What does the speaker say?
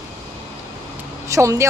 ชมเดียว